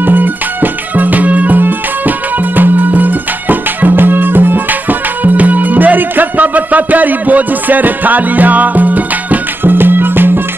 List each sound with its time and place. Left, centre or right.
0.0 s music: right